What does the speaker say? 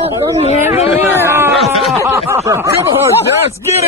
Come on, Jess, get